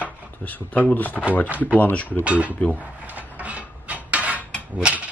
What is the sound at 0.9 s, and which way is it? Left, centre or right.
Speech, left.